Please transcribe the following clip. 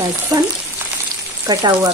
लहसुन, कटा हुआ।